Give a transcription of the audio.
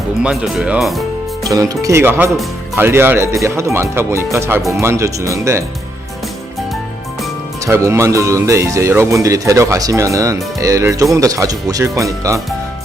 못 만져줘요. 저는 토케이가 하도 관리할 애들이 하도 많다 보니까 잘 못 만져주는데 이제 여러분들이 데려가시면은 애를 조금 더 자주 보실 거니까.